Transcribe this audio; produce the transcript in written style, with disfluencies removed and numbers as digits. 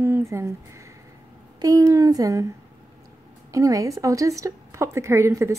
And things and anyways, I'll just pop the code in for the